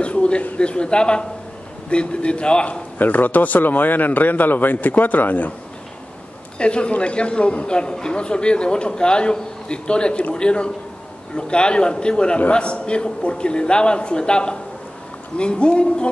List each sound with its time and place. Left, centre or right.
0.0 s a sound: left
0.6 s a man's voice: left
3.0 s a man's voice: left
6.6 s a man's voice: left